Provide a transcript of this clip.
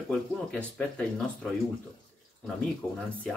Qualcuno che aspetta il nostro aiuto, un amico, un anziano.